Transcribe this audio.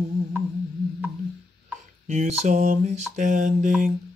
You saw me standing.